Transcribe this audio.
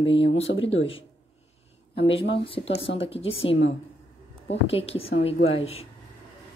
Também é 1 sobre 2. A mesma situação daqui de cima, ó. Por que que são iguais?